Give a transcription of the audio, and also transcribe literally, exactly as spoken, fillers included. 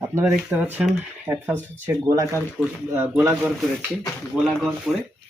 আপনারা দেখতে পাচ্ছেন অ্যাট ফার্স্ট হচ্ছে গোলাকার গোলাঘর করেছি। গোলাঘর করে।